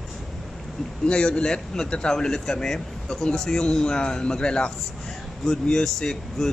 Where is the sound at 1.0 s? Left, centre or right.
Centre.